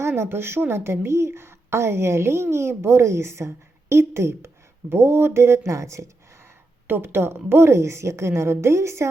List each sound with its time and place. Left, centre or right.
0.0 s a woman's voice: right
6.8 s a woman's voice: right